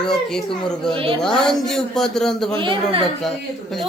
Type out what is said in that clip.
Cake Muruga ಒಂದು ವಾಂಜಿ ಉಪಾದ್ರ ಅಂದ್ ಪಂಡ ಉಂಡತ್ತ.